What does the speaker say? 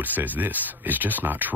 Says this is just not true.